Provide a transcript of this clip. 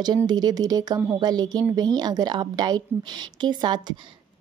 वजन धीरे धीरे कम होगा। लेकिन वहीं अगर आप डाइट के साथ।